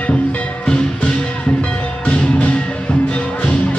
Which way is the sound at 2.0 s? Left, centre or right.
Left.